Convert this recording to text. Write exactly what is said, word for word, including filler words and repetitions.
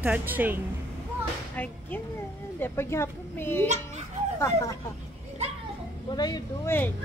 Touching. Again, di paghapon mi. What are you doing?